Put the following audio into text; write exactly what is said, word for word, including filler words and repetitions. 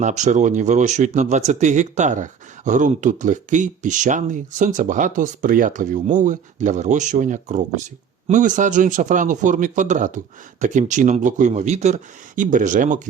На Апшероні вирощують на двадцяти гектарах. Ґрунт тут легкий, піщаний, сонця багато, сприятливі умови для вирощування крокусів. Ми висаджуємо шафран у формі квадрату, таким чином блокуємо вітер і бережемо квіти.